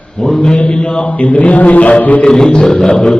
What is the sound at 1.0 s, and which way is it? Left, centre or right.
A man's voice, left.